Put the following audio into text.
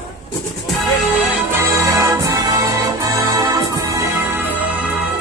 (no speech)